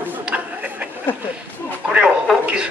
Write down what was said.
これを放棄す